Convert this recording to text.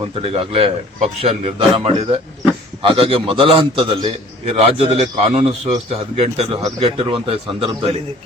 ಅಂತೇಳಿ ಈಗಾಗಲೇ ಪಕ್ಷ ನಿರ್ಧಾರ ಮಾಡಿದೆ. ಹಾಗಾಗಿ ಮೊದಲ ಹಂತದಲ್ಲಿ ಈ ರಾಜ್ಯದಲ್ಲಿ ಕಾನೂನು ಸುವ್ಯವಸ್ಥೆ ಹದಗೆಟ್ಟಿರುವಂತಹ ಸಂದರ್ಭದಲ್ಲಿ.